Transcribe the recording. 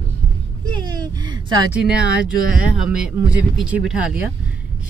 ये सांची ने आज जो है हमें, मुझे भी पीछे बिठा लिया।